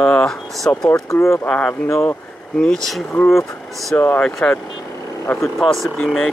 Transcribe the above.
support group. I have no Neechie group, so I could possibly make